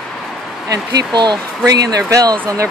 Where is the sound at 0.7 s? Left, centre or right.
Right.